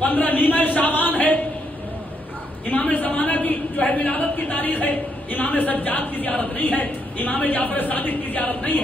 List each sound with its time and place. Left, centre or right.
0.0 s speech: left
2.6 s a woman's voice: left